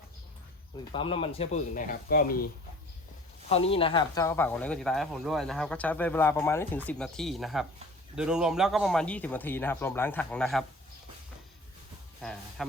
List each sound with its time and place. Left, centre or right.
0.9 s speech: centre
3.5 s speech: centre
12.2 s speech: centre